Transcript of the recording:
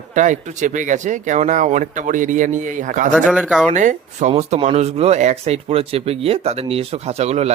হাটটা একটু চেপে গেছে, কেননা অনেকটা বড় এরিয়া নিয়ে এই কাদা জলের কারণে সমস্ত মানুষগুলো এক সাইড পুরো চেপে গিয়ে তাদের নিজস্ব খাঁচাগুলো।